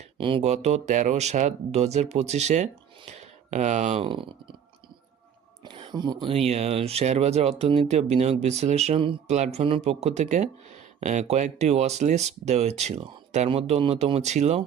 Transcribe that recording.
গত 13/7/2025-এ শেয়ার বাজার অর্থনীতি ও বিনিয়োগ বিশ্লেষণ প্ল্যাটফর্মের পক্ষ থেকে কয়েকটি ওয়াচ লিস্ট দেওয়া হয়েছিল। তার মধ্যে অন্যতম ছিল।